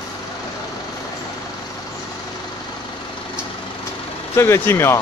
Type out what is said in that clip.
这个几秒？